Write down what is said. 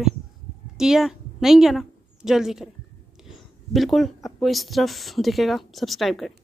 किया नहीं किया ना, जल्दी करें। बिल्कुल आपको इस तरफ दिखेगा, सब्सक्राइब करें।